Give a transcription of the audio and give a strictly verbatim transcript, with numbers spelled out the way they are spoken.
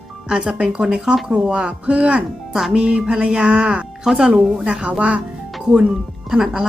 อาจจะเป็นคนในครอบครัวเพื่อนสามีภรรยา เขาจะรู้นะคะว่าคุณถนัดอะไร